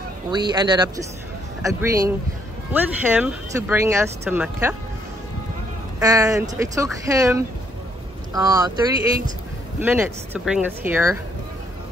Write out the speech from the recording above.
We ended up just agreeing with him to bring us to Mecca, and it took him 38 minutes to bring us here.